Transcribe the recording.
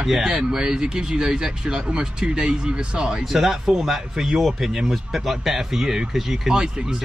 Again, whereas it gives you those extra, like almost 2 days either side. So that format, for your opinion, was like better for you because you can. I think so.